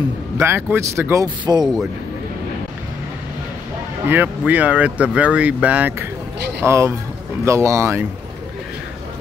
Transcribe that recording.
Backwards to go forward. Yep, we are at the very back of the line.